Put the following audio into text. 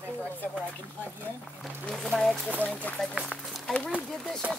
I brought somewhere I can plug in. These are my extra blankets. I redid this yesterday.